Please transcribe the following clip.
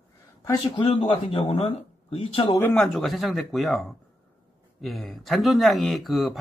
89년도 같은 경우는 2,500만 주가 생산됐고요. 예, 잔존량이 그